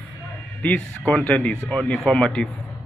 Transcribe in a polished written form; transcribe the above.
This content is informative.